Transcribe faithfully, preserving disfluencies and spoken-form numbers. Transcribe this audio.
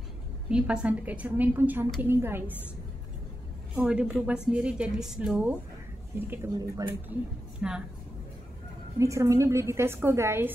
Ni pasang dekat cermin pun cantik ni guys. Oh, dia berubah sendiri jadi slow. Jadi kita boleh ubah lagi. Nah, ini cermin ni beli di Tesco guys.